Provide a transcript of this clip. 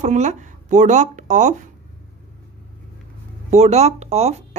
Formula product of.